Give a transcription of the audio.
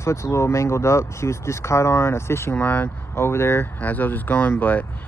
Foot's a little mangled up. She was just caught on a fishing line over there as I was just going, but